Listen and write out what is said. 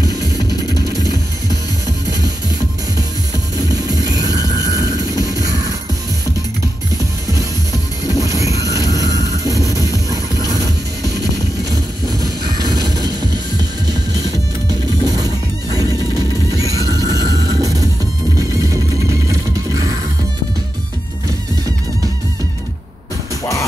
Wow.